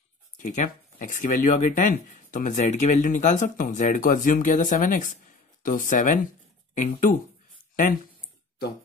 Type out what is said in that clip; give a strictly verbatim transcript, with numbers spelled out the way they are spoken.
ठीक है, x की वैल्यू आ गई टेन, तो मैं z की वैल्यू निकाल सकता हूँ। Z को अज्यूम किया था सेवन एक्स, तो seven into ten, तो।